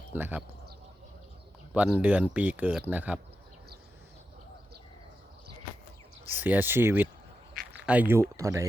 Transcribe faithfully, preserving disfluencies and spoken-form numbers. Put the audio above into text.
นะครับ วันเดือนปีเกิดนะครับ เสียชีวิต อายุเท่าใด